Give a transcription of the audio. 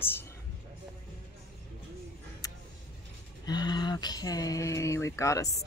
Okay, we've got a